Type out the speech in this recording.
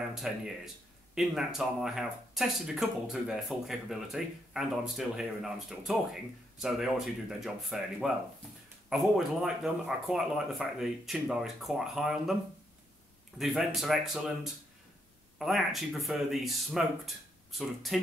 10 years. In that time I have tested a couple to their full capability, and I'm still here and I'm still talking, so they obviously do their job fairly well. I've always liked them. I quite like the fact the chinbar is quite high on them. The vents are excellent. I actually prefer the smoked sort of tin